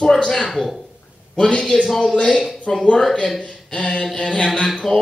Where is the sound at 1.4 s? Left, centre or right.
Left.